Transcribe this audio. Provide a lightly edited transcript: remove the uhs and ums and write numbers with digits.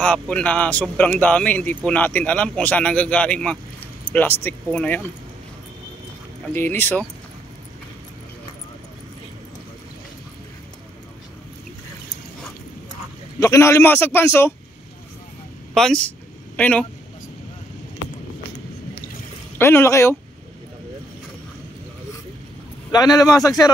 Hapon na sobrang dami, hindi po natin alam kung saan nanggagaling mga plastic po na yan. Malinis oh. Laki na alimasag, Pans oh. Pans. Ayun oh. Ayun oh, laki oh. Laki na alimasag, sir.